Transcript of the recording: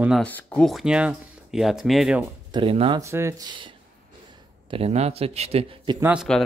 У нас кухня, я отмерил 13, 13, 4, 15 квадратов.